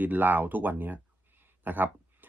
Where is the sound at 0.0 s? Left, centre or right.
Right.